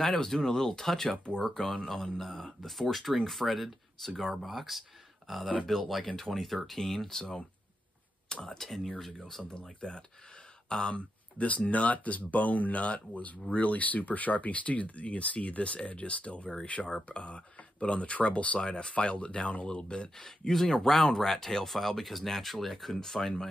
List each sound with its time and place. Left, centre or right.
0.0 s speech: centre
1.9 s speech: centre
8.3 s speech: left
8.5 s speech: centre
9.8 s speech: left
11.0 s speech: left
17.1 s speech: left
20.2 s speech: centre
20.7 s speech: centre
22.9 s speech: centre